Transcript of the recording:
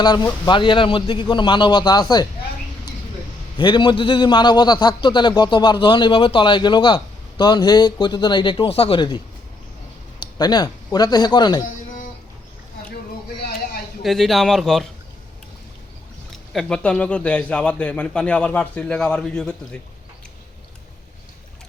বাড়িওয়ালার মধ্যে কি কোনো মানবতা আছে? এর মধ্যে যদি মানবতা থাকতো তাহলে গতবার যখন এইভাবে তলায় গেল গা, তখন হে কইতো তো না এটা একটু ওঁচা করে দি, তাই না? ওটাতে হে করে নাই। এই যে এটা আমার ঘর, একবার তো আমরা করে দেখাইছি, আবার দেয় মানে পানি আবার বাড়ছে, লেখা আবার ভিডিও করতেছি।